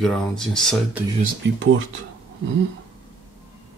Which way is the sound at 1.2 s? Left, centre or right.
Right.